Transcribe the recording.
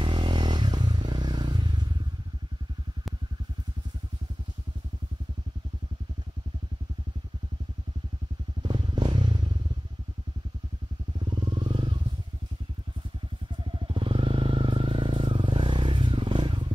(no speech)